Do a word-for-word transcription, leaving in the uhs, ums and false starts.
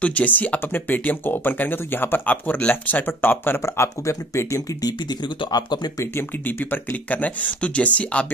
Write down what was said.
तो जैसे ही आप अपने पेटीएम को ओपन करेंगे तो यहाँ पर आपको लेफ्ट साइड पर टॉप कॉर्नर पर आपको भी अपने पेटीएम की डीपी दिख रही होगी, तो आपको अपने पेटीएम की डीपी पर क्लिक करना है। तो जैसे ही आप।